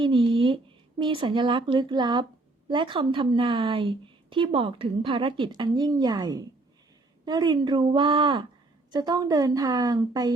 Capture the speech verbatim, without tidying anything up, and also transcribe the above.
นี้มีสัญลักษณ์ลึกลับและคำทำนายที่บอกถึงภารกิจอันยิ่งใหญ่ นรินทร์รู้ว่าจะต้องเดินทางไป